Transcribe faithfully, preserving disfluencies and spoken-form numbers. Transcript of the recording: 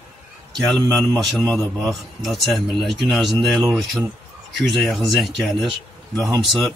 Gəlin mənim maşınıma da bax, da çəkmirlər. Gün ərzində elə olur ki, iki yüzə yaxın zəng gəlir və hamısı.